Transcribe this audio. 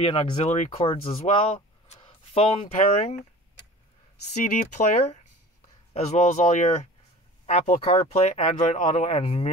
And auxiliary cords as well. Phone pairing, CD player, as well as all your Apple CarPlay, Android Auto, and